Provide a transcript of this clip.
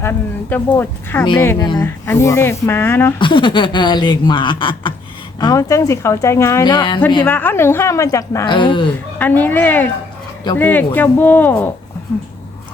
อันเจ้าโบคาบเลขอะนะ อันนี้เลขม้าเนาะ เลขหมา เอาจังสิเข้าใจง่ายเนาะ แม่น เพิ่นสิว่าเอา15มาจากไหน เออ อันนี้เลข เจ้าโบ้ เลขเจ้าโบ้